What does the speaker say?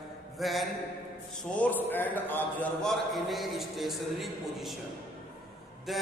When source and observer in a stationary position.